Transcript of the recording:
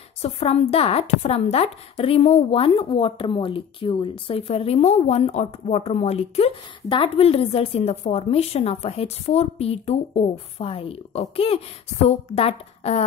So from that remove one water molecule. So if I remove one water molecule, that will result in the formation of a H4P2O5. Okay, so that